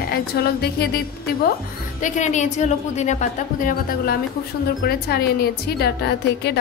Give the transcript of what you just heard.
এক ঝলক দেখিয়ে দিব। তো এখানে নিয়েছি হলো পুদিনা পাতা। পুদিনা পাতাগুলো আমি খুব সুন্দর করে ছাড়িয়ে নিয়েছি ডাটা থেকে।